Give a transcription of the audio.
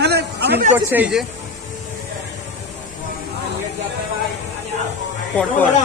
Scene করছে এই যে পরপর।